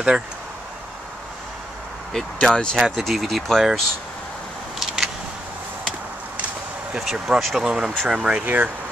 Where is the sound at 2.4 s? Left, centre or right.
Centre.